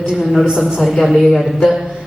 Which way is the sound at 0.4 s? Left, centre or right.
Centre.